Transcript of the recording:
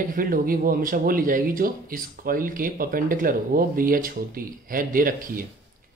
Field होगी वो हमेशा वो ली जाएगी जो इस कॉइल के परपेंडिकुलर हो, वो BH होती है, दे रखी है।